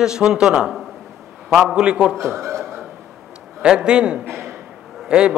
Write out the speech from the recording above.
শুনতো না, পাপগুলি করত। একদিন এই